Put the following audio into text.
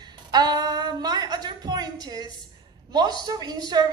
My other point is, most of in-service